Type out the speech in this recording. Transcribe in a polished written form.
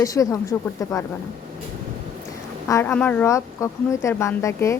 ধ্বংস করতে পারবে না। আর আমার রব কখনোই তার বান্দাকে।